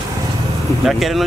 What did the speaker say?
Já querendo.